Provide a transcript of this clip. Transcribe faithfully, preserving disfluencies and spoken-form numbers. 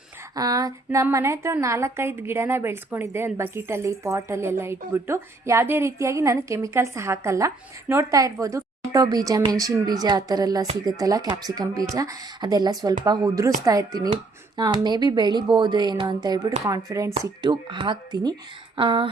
ನಮ್ಮ ಮನೆ ಹತ್ರ ನಾಲ್ಕೈದು ಗಿಡನ ಬೆಳೆಸ್ಕೊಂಡಿದ್ದೆ, ಒಂದು ಬಕೆಟಲ್ಲಿ, ಪಾಟಲ್ಲಿ ಎಲ್ಲ ಇಟ್ಬಿಟ್ಟು. ಯಾವುದೇ ರೀತಿಯಾಗಿ ನಾನು ಕೆಮಿಕಲ್ಸ್ ಹಾಕಲ್ಲ. ನೋಡ್ತಾ ಇರ್ಬೋದು, ಟೊಮೆಟೊ ಬೀಜ, ಮೆಣಸಿನ ಬೀಜ ಆ ಥರ ಎಲ್ಲ ಸಿಗುತ್ತಲ್ಲ, ಕ್ಯಾಪ್ಸಿಕಮ್ ಬೀಜ, ಅದೆಲ್ಲ ಸ್ವಲ್ಪ ಉದುರಿಸ್ತಾ ಇರ್ತೀನಿ. ಮೇ ಬಿ ಬೆಳಿಬೋದು ಏನೋ ಅಂತ ಹೇಳ್ಬಿಟ್ಟು ಕಾನ್ಫಿಡೆನ್ಸ್ ಇಟ್ಟು ಹಾಕ್ತೀನಿ.